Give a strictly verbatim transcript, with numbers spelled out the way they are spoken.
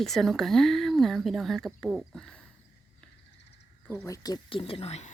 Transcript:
พริกสนุกก็งามงามพี่น้องฮะกระปลูก ปลูกไว้เก็บกินจะหน่อย